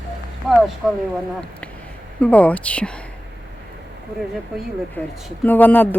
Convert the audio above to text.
Бачиш, коли вона. Бачу. Кури вже поїли перчик. Ну вона.